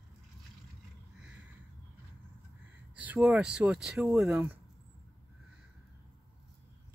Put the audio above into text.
Swore I saw two of them.